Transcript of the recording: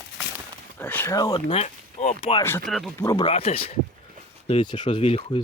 А ще одне. Опа, ще треба тут пробратись. Дивіться, що з вільхою.